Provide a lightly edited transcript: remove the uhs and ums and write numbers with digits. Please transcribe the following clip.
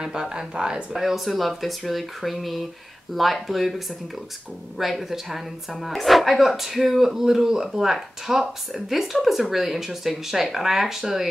Butt and thighs. I also love this really creamy light blue because I think it looks great with a tan in summer. Next up, I got two little black tops. This top is a really interesting shape, and I actually